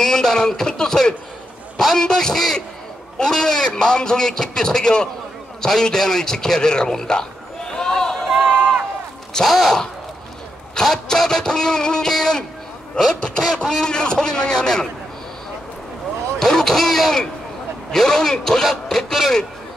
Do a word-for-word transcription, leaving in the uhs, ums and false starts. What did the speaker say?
죽는다는 큰 뜻을 반드시 우리의 마음속에 깊이 새겨 자유대한을 지켜야 되리라 봅니다. 자, 가짜 대통령 문재인은 어떻게 국민들을 속였느냐 하면 드루킹이란 여론 조작 댓글을